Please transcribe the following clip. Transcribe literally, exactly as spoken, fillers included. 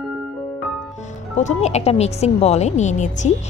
প্রথমে একটা মিক্সিং বলে নিয়ে নিচ্ছি।